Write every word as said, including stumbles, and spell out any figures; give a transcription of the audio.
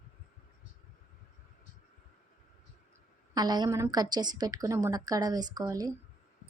అలాగే మనం కట్ చేసి పెట్టుకున్న మునక్కాడ వేసుకోవాలి.